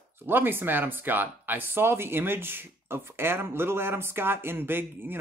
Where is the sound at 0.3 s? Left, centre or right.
Right.